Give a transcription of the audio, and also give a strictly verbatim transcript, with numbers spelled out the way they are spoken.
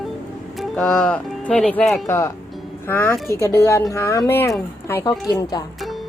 ก็เคยแรกๆก็ หาขี้กระเดือนหาแมงให้เขากินจ้ะ